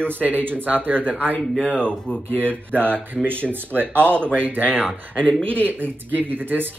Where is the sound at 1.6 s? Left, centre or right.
Left.